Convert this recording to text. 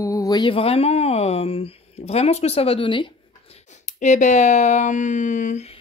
Vous voyez vraiment, vraiment ce que ça va donner. Et ben.